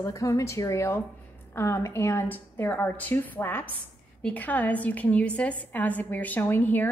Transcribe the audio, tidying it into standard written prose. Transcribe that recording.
Silicone material, and there are two flaps because you can use this as we're showing here.